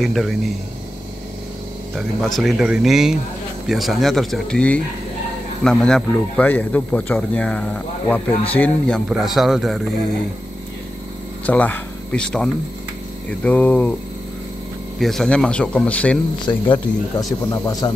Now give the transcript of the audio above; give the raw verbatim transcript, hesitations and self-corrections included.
Silinder ini. Dari empat silinder ini biasanya terjadi namanya blow by, yaitu bocornya uap bensin yang berasal dari celah piston itu biasanya masuk ke mesin sehingga dikasih pernapasan.